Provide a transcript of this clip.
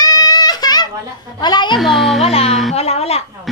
Wala. Wala yan mo, wala, wala, wala.